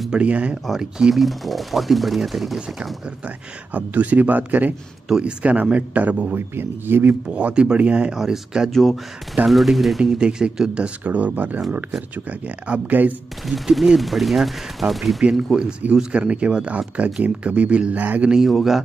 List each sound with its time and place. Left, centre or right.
0.1 s speech: right
0.7 s speech: centre
1.1 s speech: centre
3.7 s speech: right
6.3 s speech: right
7.2 s speech: right
8.2 s speech: centre
8.6 s speech: centre
11.1 s speech: right
13.5 s speech: centre
15.9 s speech: right
18.5 s speech: centre